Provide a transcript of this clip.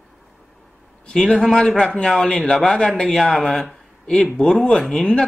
සීල සමාධි ප්‍රඥා වලින් ලබා ගන්න ගියාම ඒ බොරුව හින්දා.